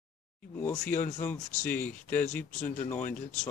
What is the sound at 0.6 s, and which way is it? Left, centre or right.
Speech, centre.